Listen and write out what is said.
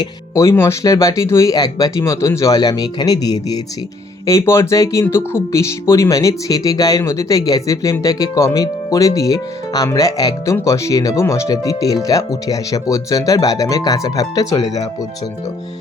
ওই মশলার বাটি ধুয়ে এক বাটি মতন জল আমি এখানে দিয়ে দিয়েছি। এই পর্যায়ে কিন্তু খুব বেশি পরিমাণে ছেটে গায়ের মধ্যে, তাই গ্যাসের ফ্লেমটাকে কমে করে দিয়ে আমরা একদম কষিয়ে নেব মশলাটি তেলটা উঠে আসা পর্যন্ত আর বাদামের কাঁচা ভাবটা চলে যাওয়া পর্যন্ত।